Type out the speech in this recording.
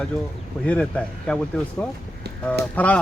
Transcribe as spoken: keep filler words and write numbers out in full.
जो हे रहता है, क्या बोलते हैं उसको, अ, फराळ.